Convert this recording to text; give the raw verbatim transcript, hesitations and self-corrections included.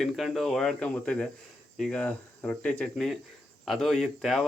ತಿನ್ಕೊಂಡು ಓಡಾಡ್ಕೊಂಡ್ ಬರ್ತಿದ್ದೆ. ಈಗ ರೊಟ್ಟಿ ಚಟ್ನಿ ಅದು ಈ ತ್ಯಾವ.